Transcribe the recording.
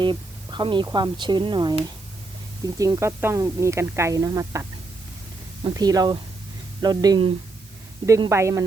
เขามีความชื้นหน่อย จริงๆก็ต้องมีกรรไกรเนาะมาตัด บางทีเรา ดึงใบมัน